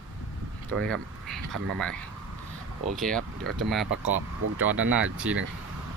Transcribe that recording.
ตัวนี้ครับพันมาใหม่ โอเคครับ เดี๋ยวจะมาประกอบวงจรด้านหน้าอีกทีหนึ่ง